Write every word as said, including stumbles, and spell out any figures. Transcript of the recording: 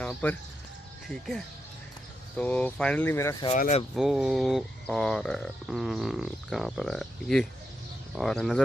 यहाँ पर, ठीक है। तो फाइनली मेरा ख्याल है वो और कहाँ पर है ये, और नज़र।